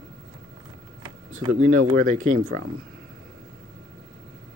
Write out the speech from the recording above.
so that we know where they came from.